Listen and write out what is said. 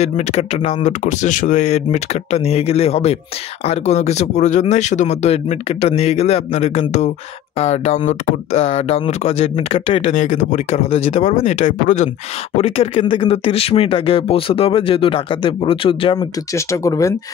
Admit কার্ডটা download করছেন, শুধু এই অ্যাডমিট কার্ডটা নিয়ে গেলেই হবে, আর কোনো কিছু প্রয়োজন নেই। শুধুমাত্র অ্যাডমিট কার্ডটা নিয়ে গেলে আপনারা কিন্তু ডাউনলোড করা যে অ্যাডমিট কার্ডটা, এটা নিয়ে কিন্তু পরীক্ষার হলে যেতে পারবেন, এটাই প্রয়োজন। পরীক্ষার কেন্দ্রে কিন্তু 30 মিনিট আগে পৌঁছাতে হবে, যেহেতু ঢাকাতে প্রচুর জ্যাম, একটু চেষ্টা করবেন।